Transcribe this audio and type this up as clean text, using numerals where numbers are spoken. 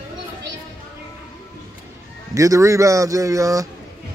Get the rebound, Javion.